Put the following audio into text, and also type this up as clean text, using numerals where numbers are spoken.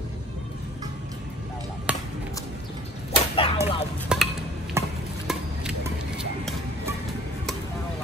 Đau lòng. Đau lòng.